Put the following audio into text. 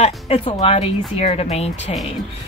It's a lot easier to maintain.